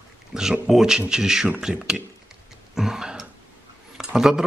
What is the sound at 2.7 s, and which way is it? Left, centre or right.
Throat clearing, centre.